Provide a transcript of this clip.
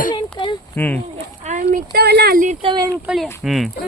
Uncle. ಮಿಕ್ಕವೆಲ್ಲ ಅಲ್ಲಿರ್ತವೆ ಅನ್ಕೊಳ್ಳಿ.